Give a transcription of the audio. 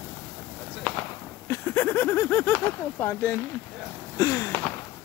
That's it. Fountain. Yeah.